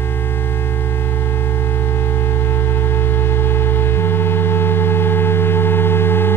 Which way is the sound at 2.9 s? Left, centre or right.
Left.